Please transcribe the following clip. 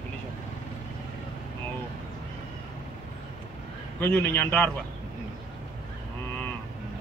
Oh. Kwenyu ni Nyandarua.